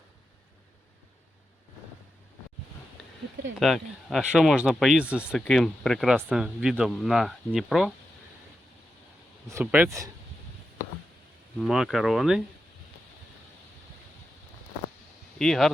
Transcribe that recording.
Так, а що можна поїсти з таким прекрасним видом на Дніпро? Супець, макарони і гарний.